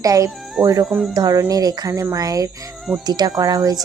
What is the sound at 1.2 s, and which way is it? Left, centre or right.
A woman's voice, right.